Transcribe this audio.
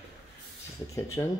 This is the kitchen.